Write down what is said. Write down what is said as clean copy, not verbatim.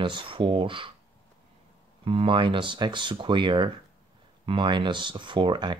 4 minus x square minus 4x.